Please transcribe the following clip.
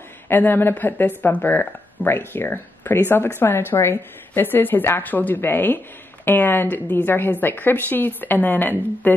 And then I'm gonna put this bumper right here. Pretty self-explanatory. This is his actual duvet, and these are his like crib sheets, and then